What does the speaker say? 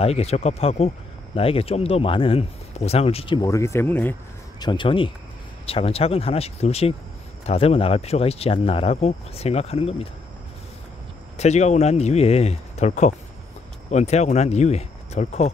나에게 적합하고 나에게 좀 더 많은 보상을 줄지 모르기 때문에 천천히 차근차근 하나씩 둘씩 다듬어 나갈 필요가 있지 않나라고 생각하는 겁니다. 퇴직하고 난 이후에 덜컥, 은퇴하고 난 이후에 덜컥.